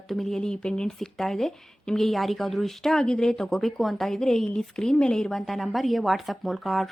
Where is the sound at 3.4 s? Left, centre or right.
Centre.